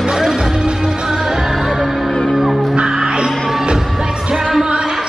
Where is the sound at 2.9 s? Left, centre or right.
Right.